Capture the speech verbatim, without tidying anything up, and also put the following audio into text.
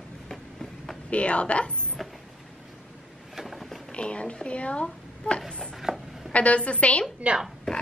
Feel this. And feel this. Are those the same? No.